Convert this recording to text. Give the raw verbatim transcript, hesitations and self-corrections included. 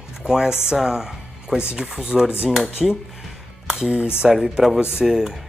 Com essa, com esse difusorzinho aqui, que serve para você